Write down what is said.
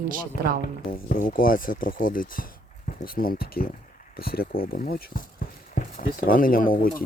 Інші травми. Евакуація проходить в основному тільки по сіряку або ночі. Поранення можуть.